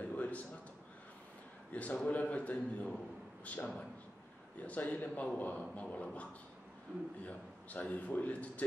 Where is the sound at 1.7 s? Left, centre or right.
Left.